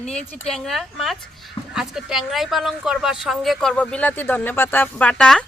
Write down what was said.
নিয়েছি ট্যাংরা মাছ। আজকে ট্যাংরাই পালং করবার সঙ্গে করব বিলাতি ধনেপাতা বাটা।